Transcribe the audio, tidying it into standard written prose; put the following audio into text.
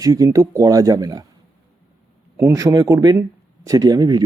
কিন্তু করা যাবে না। কোন সময় করবেন সেটি আমি ভিডিও।